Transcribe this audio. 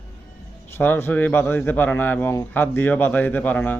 সরাসরি বাধা দিতে পারে না এবং হাত দিয়েও বাধা দিতে পারে না।